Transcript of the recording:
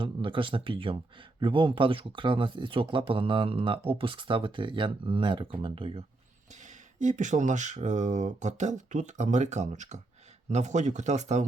Краще на підйом. В будь-якому випадку крана цього клапана на опуск ставити я не рекомендую. І пішов наш котел, тут американочка. На вході в котел ставимо.